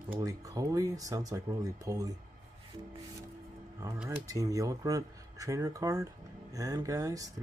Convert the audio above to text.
Rolycoly? Sounds like Roly Poly. Alright, Team Yell Grunt trainer card. And guys,